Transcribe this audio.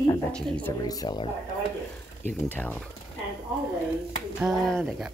I bet you he's a reseller. You can tell. They got